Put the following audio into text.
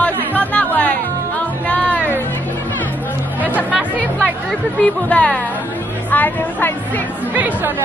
Oh, has it gone that way? Oh no. There's a massive like group of people there, and there was like 6 fish on.